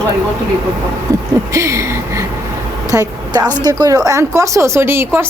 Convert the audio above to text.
থাক, তা আজকে কইরো, এখন করছো ওডি করছো।